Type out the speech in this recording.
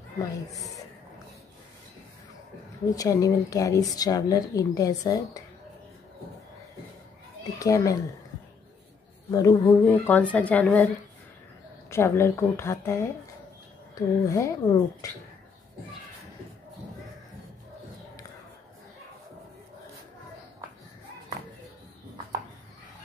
Mice. Which animal carries traveler in desert? The camel. मरुभूमि में कौन सा जानवर ट्रैवलर को उठाता है? तो वो है ऊंट।